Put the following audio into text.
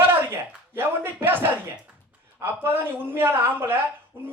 போடாதீங்க, எவன்டையும் பேசாதீங்க. அப்பதான் நீ உண்மையான ஆம்பளை.